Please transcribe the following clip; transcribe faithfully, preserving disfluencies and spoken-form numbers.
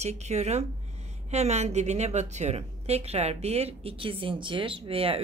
Çekiyorum. Hemen dibine batıyorum. Tekrar bir, iki zincir veya